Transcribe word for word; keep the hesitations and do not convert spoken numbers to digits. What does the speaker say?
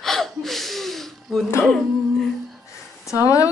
뭔데? 자, 한번 해볼게요.